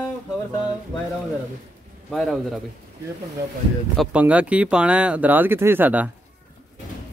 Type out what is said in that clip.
خاور صاحب، باہر آؤ ذرا بھئی، باہر آؤ ذرا بھئی۔ کی پنگا پایا جی؟ او پنگا کی پانا اے، دراز کتھے سی ساڈا؟